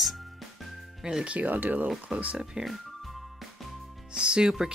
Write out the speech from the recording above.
Really cute. I'll do a little close up here. Super